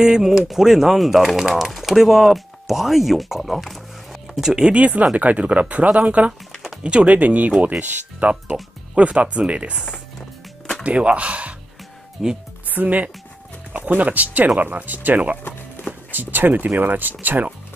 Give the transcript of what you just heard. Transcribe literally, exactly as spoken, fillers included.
も、これなんだろうな。これはバイオかな。一応エービーエスなんて書いてるからプラダンかな。一応れいてんにごでしたと。これふたつめです。では、みっつめ。あ、これなんかちっちゃいのがあるな。ちっちゃいのが。ちっちゃいのいってみようかな。ちっちゃいの。